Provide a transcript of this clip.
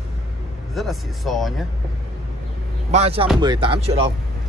Rất là xịn sò nhé. 318 triệu đồng.